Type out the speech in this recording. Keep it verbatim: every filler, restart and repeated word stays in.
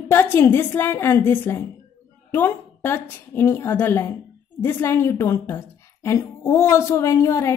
Touch in this line and this line. Don't touch any other line. This line you don't touch. And O also when you are writing.